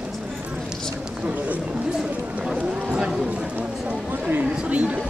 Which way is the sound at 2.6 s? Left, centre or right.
Right.